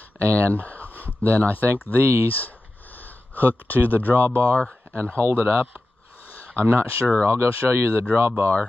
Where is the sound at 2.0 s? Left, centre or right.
Right.